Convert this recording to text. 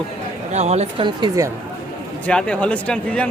এটা Holstein Friesian. যাতে Holstein Friesian.